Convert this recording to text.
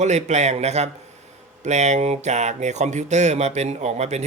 ก็เลยแปลงนะครับ แปลงจากเนี่ยคอมพิวเตอร์มาเป็นออกมาเป็น